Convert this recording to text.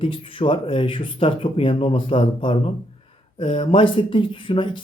Tuşu var. Şu Start Stop'un yanında olması lazım, pardon. My Settings tuşuna iki